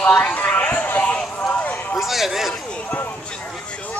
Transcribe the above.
Looks like I did.